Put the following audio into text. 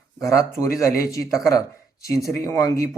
घरात चोरी झाल्याची तक्रार चिंचणी वांगी.